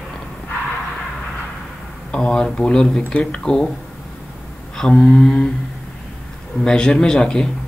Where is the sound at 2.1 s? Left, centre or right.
Centre.